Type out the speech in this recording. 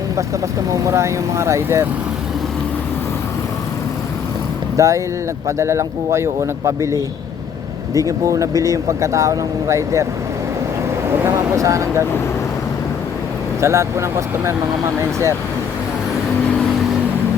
Basta-basta mumurahin yung mga rider. Dahil nagpadala lang po kayo o nagpabili, hindi nyo po nabili yung pagkatao ng rider. Huwag naman po sanang ganun. Sa lahat po ng customer, mga ma'am and sir.